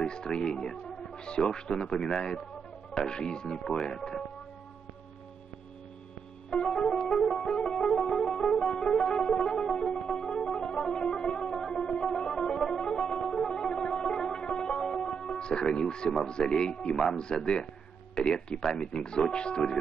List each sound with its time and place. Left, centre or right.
0.0 s speech: centre
2.0 s a man's voice: centre
6.5 s music: centre
16.3 s speech: centre
16.9 s a man's voice: centre
17.2 s speech: centre